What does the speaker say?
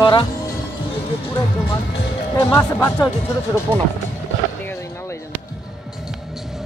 ওরা পুরো একদম মাছ, এই মাছের বাচ্চা হচ্ছে ছোট ছোট পোনা, ঠিক আছে, নাল্লাই জানে।